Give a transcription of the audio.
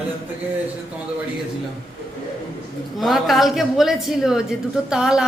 বাজার থেকে এসে তোমাদের বাড়ি গেছিলাম। মা কালকে বলেছিল যে দুটো তাল।